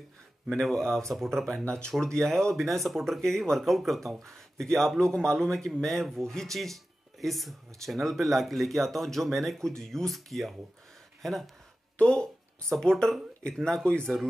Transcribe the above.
मैंने सपोर्टर पहनना छोड़ दिया है और बिना सपोर्टर के ही वर्कआउट करता हूँ, क्योंकि आप लोगों को मालूम है कि मैं वही चीज़ इस चैनल पे लेके आता हूँ जो मैंने खुद यूज़ किया हो, है ना। तो सपोर्टर इतना कोई ज़रूरी।